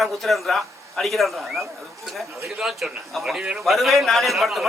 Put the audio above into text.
குத்துறேன்றான், அடிக்கிறான்றான். அதனால அது விட்டுருங்க. அதுக்கு தான் சொன்னேன். ஆமா. வடிவேலு வருவேன் நானே படத்தை.